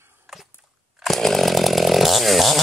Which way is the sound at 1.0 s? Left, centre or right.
Centre.